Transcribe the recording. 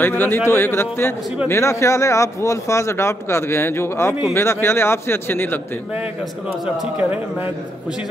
गनी तो एक रखते हैं। मेरा ख्याल है आप वो अल्फाज अडॉप्ट कर गए हैं जो आपको, मेरा ख्याल है आपसे अच्छे नहीं लगते। मैं ठीक कह रहे हैं, मैं खुशी।